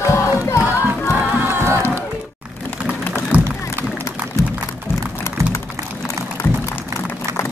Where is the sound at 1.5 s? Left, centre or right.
Right.